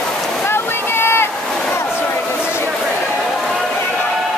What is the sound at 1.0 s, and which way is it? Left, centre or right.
Boat, left.